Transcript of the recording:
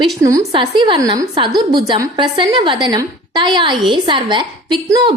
விஷ்ணும் சசிவர்ணம் சதுர்புஜம் பிரசன்ன வதனம் தயாயே சர்வ விக்னோ.